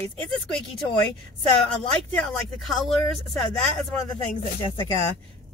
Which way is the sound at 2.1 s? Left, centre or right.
Centre.